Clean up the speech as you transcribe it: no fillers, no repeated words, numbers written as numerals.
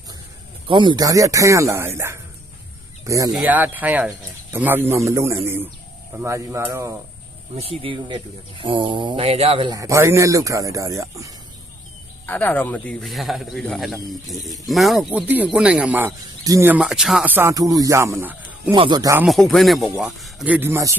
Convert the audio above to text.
ကောင်းပြီဒါတွေကထိုင်းရလာလားဘယ်ကလာ ဒီကထိုင်းရတယ်ခင်ဗျာ။ ဗမာပြည်မှာမလုံနိုင်သေးဘူး။ ဗမာပြည်မှာတော့မရှိသေးဘူးနဲ့တူတယ်ခင်ဗျာ။ ဩ။ နိုင်ငံခြားပဲလာတယ်။ ဘာနဲ့လှုပ်ထားလဲဒါတွေက။ အဲ့ဒါတော့မသိဘူးဗျာတပည့်တော်အဲ့တော့။ မှန်တော့ကိုသိရင်ကိုနိုင်ငံမှာဒီနေရာမှာအခြားအစားထိုးလို့ရမလားဥပမာဆိုဒါမဟုတ်ဘဲနဲ့ပေါ့ကွာအကေဒီမှာ။